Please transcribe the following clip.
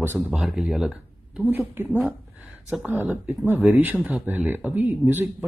बसंत बहार के लिए अलग। तो मतलब कितना सबका अलग, इतना वेरिएशन था पहले। अभी म्यूजिक।